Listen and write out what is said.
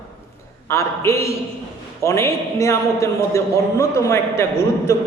আর এই অনেক নিয়ামতের মধ্যে অন্যতম একটা গুরুত্বপূর্ণ।